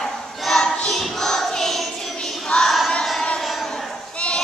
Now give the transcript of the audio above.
The people came to be called the Pilgrims. They